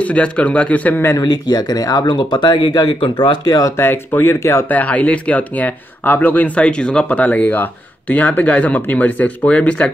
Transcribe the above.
Suggest करूंगा कि उसे मैनुअली किया करें। आप लोगों को पता लगेगा कि कंट्रास्ट क्या होता है, एक्सपोजर क्या होता है, हाईलाइट्स क्या होती हैं, आप लोगों को इन सारी चीज़ों का पता लगेगा। तो यहाँ पे गाइस हम अपनी मर्जी से एक्सपोजर भी सिलेक्ट।